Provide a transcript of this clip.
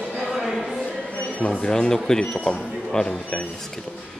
まあ、グランドクリュとかもあるみたいですけど。